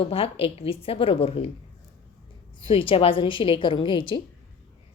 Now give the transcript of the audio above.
भाग 21चा बरोबर होईल. सुईच्या बाजूने शिलाई करून घ्यायची.